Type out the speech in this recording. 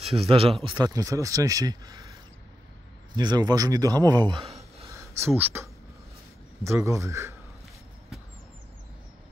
Się zdarza ostatnio coraz częściej. Nie zauważył, nie dohamował służb drogowych.